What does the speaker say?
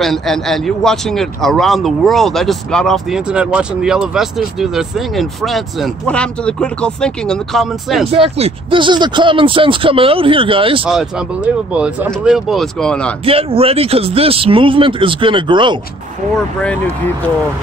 And you're watching it around the world. I just got off the internet watching the Yellow Vesters do their thing in France. And what happened to the critical thinking and the common sense? Exactly. This is the common sense coming out here, guys. Oh, it's unbelievable. It's unbelievable what's going on. Get ready, because this movement is going to grow. Four brand new people.